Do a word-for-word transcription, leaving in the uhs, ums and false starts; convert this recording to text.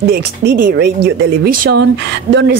D X D D Radio Television, Don.